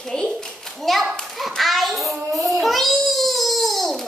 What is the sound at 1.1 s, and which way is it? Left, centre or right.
Hands, centre.